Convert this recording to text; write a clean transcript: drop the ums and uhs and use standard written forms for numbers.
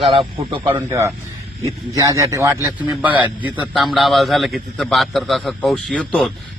करा, फोटो काढून ठेवा. ज्या ज्या वाटल्यास तुम्ही बघा, जिथं तांबडा आभाळ झालं की तिथं 72 तासात पाऊस येतोच.